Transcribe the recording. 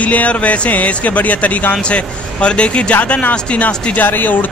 और वैसे हैं इसके बढ़िया तरीकान से। और देखिए ज़्यादा नास्ती नास्ती जा रही है।